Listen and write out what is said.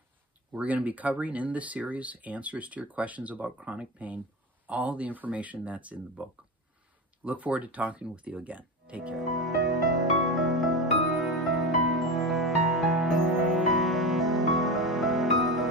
We're going to be covering in this series answers to your questions about chronic pain, all the information that's in the book. Look forward to talking with you again. Take care.